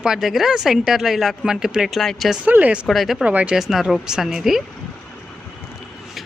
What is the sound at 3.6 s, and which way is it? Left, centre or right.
Speech, centre.